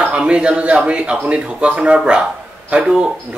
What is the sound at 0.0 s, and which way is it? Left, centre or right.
A man's voice, right.